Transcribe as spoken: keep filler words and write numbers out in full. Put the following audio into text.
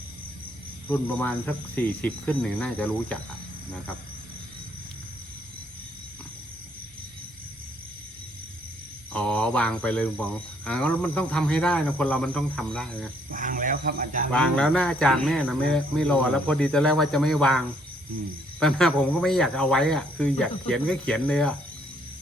รุ่นประมาณสักสี่สิบขึ้นหนึ่งน่าจะรู้จักอะนะครับ อ๋อวางไปเลยบอกอ่าแล้วมันต้องทำให้ได้นะคนเรามันต้องทำได้นะ วางแล้วครับอาจารย์ วางแล้วนะอาจารย์แม่นะไม่ไม่รอแล้วพอดีตอนแรกว่าจะไม่วาง อืม แต่นะผมก็ไม่อยากเอาไว้อะคืออยากเขียนก็เขียนเลยอะ